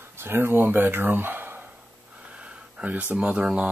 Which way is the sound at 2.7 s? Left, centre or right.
Right.